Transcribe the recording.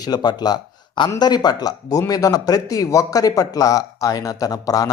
పట్ల, అందరి పట్ల, భూమి మీద ఉన్న ప్రతి ఒక్కరి పట్ల ఆయన తన ప్రాణ.